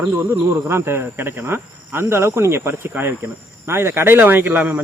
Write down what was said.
மருந்து வந்து 100 கிராம் கிடைக்கணும். அந்த அளவுக்கு நீங்கள் பறித்து காய வைக்கணும். நான் இதை கடையில் வாங்கிக்கலாமே.